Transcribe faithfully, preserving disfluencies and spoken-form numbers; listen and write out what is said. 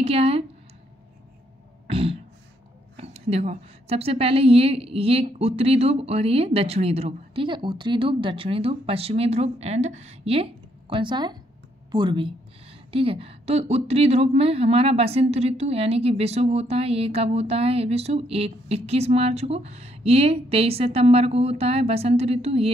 क्या है, देखो सबसे पहले ये ये उत्तरी ध्रुव और ये दक्षिणी ध्रुव, ठीक है, उत्तरी ध्रुव, दक्षिणी ध्रुव, पश्चिमी ध्रुव एंड ये कौन सा है, पूर्वी, ठीक है। तो उत्तरी ध्रुव में हमारा बसंत ऋतु यानी कि विषुव होता है। ये कब होता है विषुव? एक इक्कीस मार्च को। ये तेईस सितंबर को होता है बसंत ऋतु। ये।